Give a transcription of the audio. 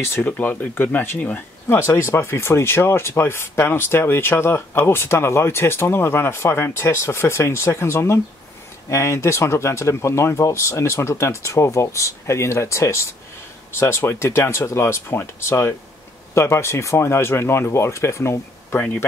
These two look like a good match anyway. Right, so these have both been fully charged, they're both balanced out with each other. I've also done a load test on them. I've run a 5 amp test for 15 seconds on them. And this one dropped down to 11.9 volts, and this one dropped down to 12 volts at the end of that test. So that's what it dipped down to at the lowest point. So they both seem fine. Those are in line with what I'd expect from a brand new battery.